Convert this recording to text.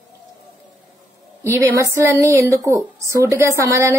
ఈ విమర్శలన్నీ ఎందుకు? సూటిగా సమాధానం.